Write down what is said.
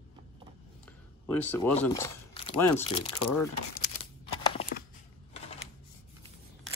At least it wasn't a landscape card.